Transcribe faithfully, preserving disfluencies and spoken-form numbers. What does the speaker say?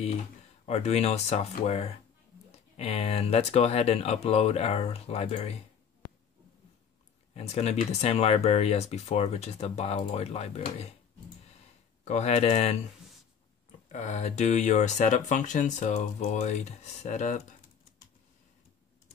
The Arduino software, and let's go ahead and upload our library. And it's gonna be the same library as before, which is the Bioloid library. Go ahead and uh, do your setup function. So void setup.